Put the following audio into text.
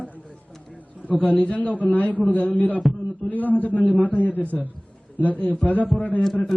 ఒక నిజంగా ఒక నాయకుడుగా మీరు అప్పుడు తొలిగా హంచట్ నంగే మాత సార్. ప్రజా పోరాట యాత్ర.